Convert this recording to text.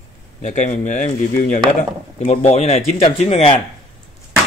Nhà kênh mình review nhiều nhất đó. Thì một bộ như này 990 ngàn.